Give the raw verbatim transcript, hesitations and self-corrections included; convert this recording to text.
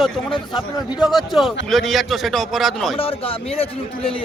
তোমরা তো সাপের ভিডিও করছো। তুলে নিয়ে যাচ্ছ, সেটা অপরাধ নয়। আমরা আর গা- মেরেছিল তুলে নিয়ে।